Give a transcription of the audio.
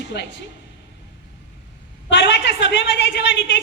शिकवायची. परवाच्या सभेमध्ये जेव्हा नितेश